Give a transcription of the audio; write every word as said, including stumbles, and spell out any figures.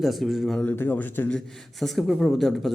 আজকে ভিডিওটি ভালো লেগে থাকে, অবশ্যই চ্যানেলটি সাবস্ক্রাইব করে পরবর্তী আপডেট।